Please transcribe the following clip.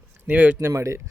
ನೀವೇ ಯೋಚನೆ ಮಾಡಿ.